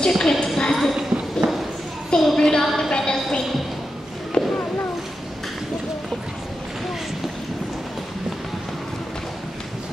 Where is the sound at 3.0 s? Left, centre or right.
Centre.